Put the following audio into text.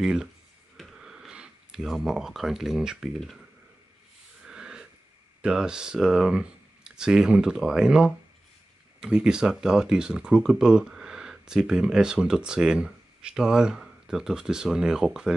Hier haben wir auch kein Klingenspiel. Das C101er, wie gesagt, auch diesen Crucible CPM S110 Stahl, der dürfte so eine Rockwell.